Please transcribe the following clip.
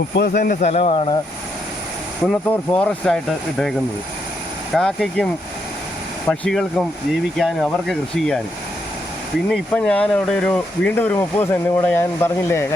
30 cent സ്ഥലമാണ് കുന്നത്തൂർ ഫോറസ്റ്റായിട്ട് ഇട്ടേക്കുന്നത്. കാക്കയ്ക്കും പക്ഷികൾക്കും ജീവിക്കാനും അവർക്ക് കൃഷി ചെയ്യാനും. പിന്നെ ഇപ്പം ഞാനവിടെ വീണ്ടും ഒരു 30 സെൻറ്റ് കൂടെ ഞാൻ പറഞ്ഞില്ലേ,